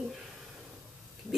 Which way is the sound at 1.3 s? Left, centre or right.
Centre.